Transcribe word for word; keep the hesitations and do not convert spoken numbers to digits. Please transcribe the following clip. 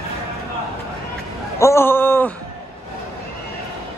ओहो।